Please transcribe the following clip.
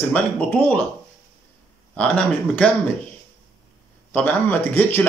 الملك بطوله، أنا مش مكمل. طب يا عم ما تجهدش.